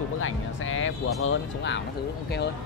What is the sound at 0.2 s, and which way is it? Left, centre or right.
Music, left.